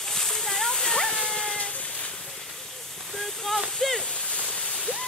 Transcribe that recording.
C'est à l'envers. C'est parti.